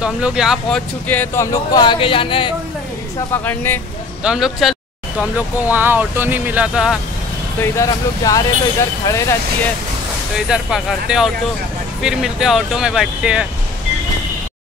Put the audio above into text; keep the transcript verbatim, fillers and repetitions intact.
तो हम लोग यहाँ पहुँच चुके हैं, तो हम लोग को आगे जाना है रिक्शा पकड़ने। तो हम लोग चल, तो हम लोग को वहाँ ऑटो नहीं मिला था, तो इधर हम लोग जा रहे हैं, तो इधर खड़े रहती है, तो इधर पकड़ते हैं ऑटो, फिर मिलते हैं ऑटो में बैठते हैं।